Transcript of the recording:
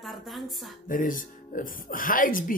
Tardanza. That is hides.